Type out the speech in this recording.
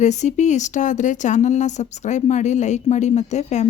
Recipe ಇಷ್ಟ ಆದರೆ ಚಾನಲ್ನ ಸಬ್ಸ್ಕ್ರೈಬ್ ಮಾಡಿ, ಲೈಕ್ ಮಾಡಿ ಮತ್ತು ಫ್ಯಾಮಿಲಿ.